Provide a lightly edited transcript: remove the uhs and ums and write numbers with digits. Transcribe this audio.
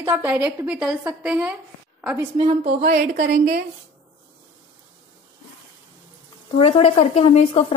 तो आप डायरेक्ट भी तल सकते हैं। अब इसमें हम पोहा ऐड करेंगे। थोड़े थोड़े करके हमें इसको।